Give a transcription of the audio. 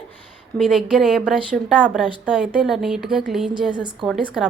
మీ దగ్గర ఏ బ్రష్ ఉంటే ఆ బ్రష్తో అయితే ఇలా నీట్గా క్లీన్ చేసేసుకోండి. స్క్రబ్.